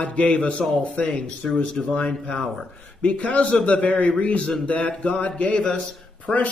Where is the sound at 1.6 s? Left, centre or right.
Centre.